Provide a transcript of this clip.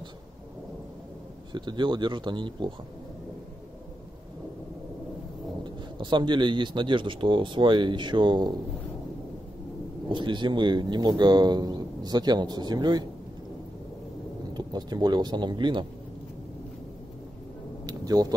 Все это дело держат они неплохо. Вот. На самом деле есть надежда, что сваи еще после зимы немного затянутся землей. Тут у нас тем более в основном глина. Дело в том,